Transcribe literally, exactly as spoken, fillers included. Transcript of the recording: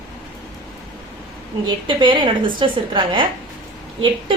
இங்கே எட்டு பேர் என்னோட சிஸ்டர்ஸ் இருக்கிறாங்க. எட்டு.